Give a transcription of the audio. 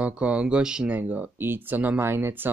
Kogoś innego. I co no majne co.